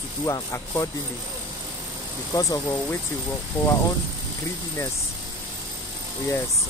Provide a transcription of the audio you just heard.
To do am accordingly because of our wetin, for our own greediness. Yes.